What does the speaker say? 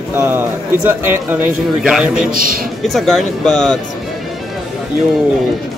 It's an engine requirement. Garnet. It's a Garnet, but you.